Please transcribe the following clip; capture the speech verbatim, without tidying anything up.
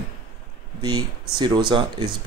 The serosa is